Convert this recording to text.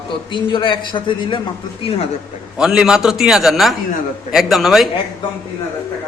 তো তিন জোড়া একসাথে দিলে মাত্র 3000 টাকা। অনলি মাত্র 3000 না? 3000 টাকা। একদম না ভাই? একদম 3000 টাকা।